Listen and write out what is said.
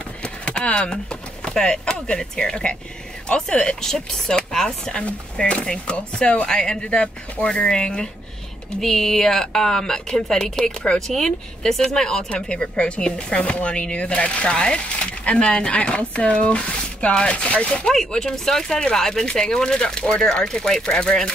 But, oh good, it's here. Okay. Also, it shipped so fast. I'm very thankful. So I ended up ordering the Confetti Cake protein. This is my all-time favorite protein from Alani Nu that I've tried. And then I also got Arctic White, which I'm so excited about. I've been saying I wanted to order Arctic White forever, and